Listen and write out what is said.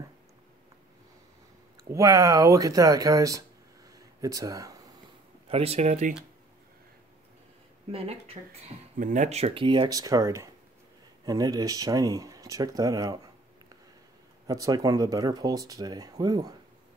Wow, look at that, guys. It's a, how do you say that, Dee? Manectric. Manectric EX card. And it is shiny. Check that out. That's like one of the better pulls today. Woo!